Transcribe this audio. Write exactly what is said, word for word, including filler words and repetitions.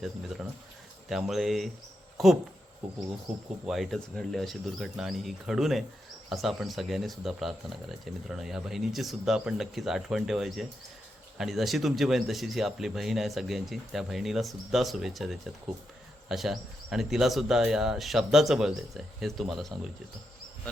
मित्रांनो. त्यामुळे खूप खूप खूप खूप वाईटच घडले अशी दुर्घटना आणि ही घडू नये असं आपण सगळ्यांनी सुद्धा प्रार्थना करायची आहे मित्रांनो. ह्या बहिणीची सुद्धा आपण नक्कीच आठवण ठेवायची आहे आणि जशी तुमची बहीण तशीच ही आपली बहीण आहे सगळ्यांची. त्या बहिणीला सुद्धा शुभेच्छा द्यायच्यात खूप अशा आणि तिलासुद्धा या शब्दाचं बळ द्यायचं आहे, हेच तुम्हाला सांगू इच्छितो.